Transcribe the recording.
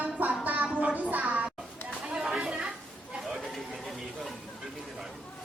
ขวัญตาโพธิสาร จะมีเพิ่มนิดๆหน่อยๆ